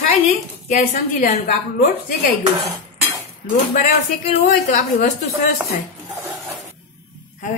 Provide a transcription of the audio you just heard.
થાય ને ત્યારે સમજી લેવાનું કે આપણો લોટ શેકાઈ ગયો છે. લોટ બરાબર શેકેલો હોય તો આપણી વસ્તુ સરસ થાય. હવે.